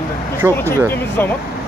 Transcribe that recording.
Çok Biz bunu güzel. çektiğimiz zaman.